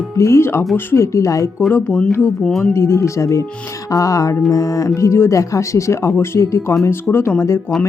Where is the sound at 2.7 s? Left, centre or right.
Left.